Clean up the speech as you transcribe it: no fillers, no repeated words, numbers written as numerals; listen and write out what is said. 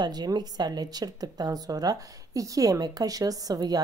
Güzelce mikserle çırptıktan sonra 2 yemek kaşığı sıvı yağ.